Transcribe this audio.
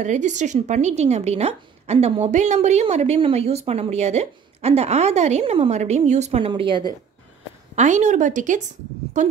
Registration பண்ணிட்டீங்க அப்படின்னா அந்த மொபைல் நம்பரையும் மறுபடியும் நம்ம யூஸ் பண்ண முடியாது, அந்த ஆதாரையும் நம்ம மறுபடியும் யூஸ் பண்ண முடியாது. 500 ரூபாய் டிக்கெட்ஸ். கொஞ்சம்.